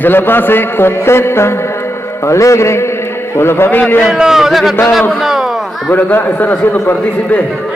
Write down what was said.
Se la pase contenta, alegre, con la familia, los invitados. Por acá están haciendo partícipe.